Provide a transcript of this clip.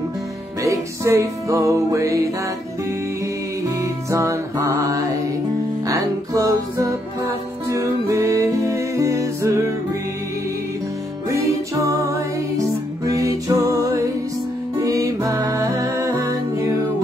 Make safe the way that leads on high, and close the path to misery. Rejoice, rejoice, Emmanuel.